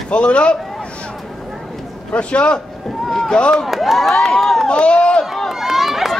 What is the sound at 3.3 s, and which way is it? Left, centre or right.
Speech, left.